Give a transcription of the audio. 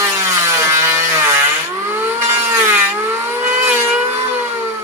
(no speech)